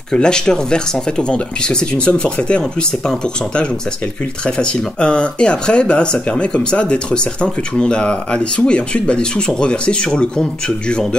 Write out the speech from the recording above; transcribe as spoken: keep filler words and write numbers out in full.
Que l'acheteur verse en fait au vendeur, puisque c'est une somme forfaitaire, en plus c'est pas un pourcentage, donc ça se calcule très facilement. Euh, et après, bah, ça permet comme ça d'être certain que tout le monde a, a les sous, et ensuite bah, les sous sont reversés sur le compte du vendeur.